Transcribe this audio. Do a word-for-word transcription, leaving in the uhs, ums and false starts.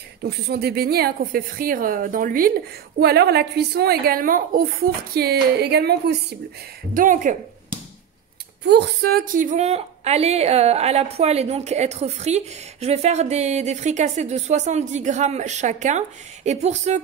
Donc ce sont des beignets, hein, qu'on fait frire euh, dans l'huile, ou alors la cuisson également au four qui est également possible. Donc pour ceux qui vont aller euh, à la poêle et donc être frits, je vais faire des, des fricassés de soixante-dix grammes chacun. Et pour ceux